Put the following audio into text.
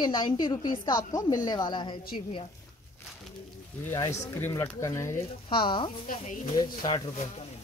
ये 90 रुपीज का आपको मिलने वाला है। जी भैया। ये आइसक्रीम लटकन है ये। हाँ। ये 60 रुपए।